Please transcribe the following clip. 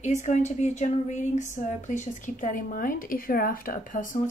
It is going to be a general reading, so please just keep that in mind. If you're after a personal